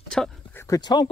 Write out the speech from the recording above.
처음.